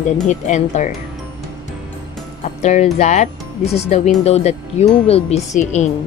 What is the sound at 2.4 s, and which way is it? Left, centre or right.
Speech, left.